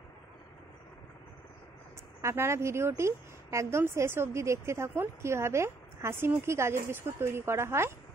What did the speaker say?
আপনারা ভিডিওটি একদম শেষ অবধি দেখতে থাকুন কিভাবে হাসিমুখী গাজর বিস্কুট তৈরি করা হয়।